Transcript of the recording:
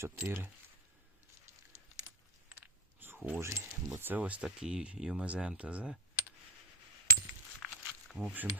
4. Схожий, бо це ось такий ЮМЗ МТЗ. В общем,